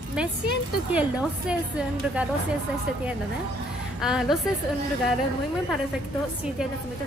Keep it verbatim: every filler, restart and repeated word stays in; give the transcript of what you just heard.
Me siento que Ross es un lugar, Ross es esta tienda, ¿no? Uh, Ross es un lugar muy muy perfecto si tienes mucho.